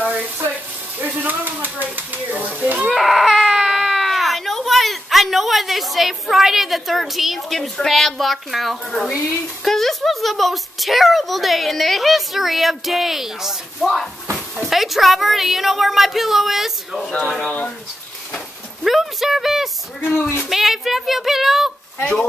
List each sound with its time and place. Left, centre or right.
0.0 s bathtub: right
0.9 s a sound: right
2.9 s baby cry: centre
7.7 s a woman's voice: centre
18.9 s a sound: centre
20.0 s speech: left
20.4 s a woman's voice: centre